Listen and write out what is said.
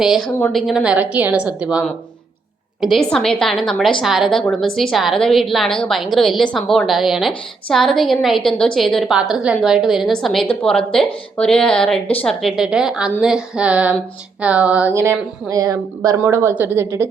സ്നേഹം കൊണ്ട് ഇങ്ങനെ നിറയ്ക്കുകയാണ് സത്യഭാമ. ഇതേ സമയത്താണ് നമ്മുടെ ശാരദ, കുടുംബശ്രീ ശാരദ വീട്ടിലാണ് ഭയങ്കര വലിയ സംഭവം ഉണ്ടാകുകയാണ്. ശാരദ ഇങ്ങനെ നൈറ്റ് എന്തോ ചെയ്ത് ഒരു പാത്രത്തിൽ എന്തോ ആയിട്ട് വരുന്ന സമയത്ത് പുറത്ത് ഒരു റെഡ് ഷർട്ട് ഇട്ടിട്ട് അന്ന് ഇങ്ങനെ ബർമുഡ പോലത്തെ ഒരു ഇതിട്ടിട്ട്.